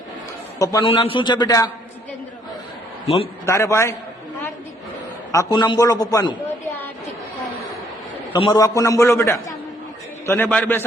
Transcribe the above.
પપ્પાનું નામ શું છે બેટા? જીતેન્દ્રભાઈ. તારે ભાઈ? હાર્દિક. આખું નામ બોલો પપ્પાનું. હાર્દિકભાઈ. તમારું આખું નામ બોલો બેટા. તને બહાર બેસા.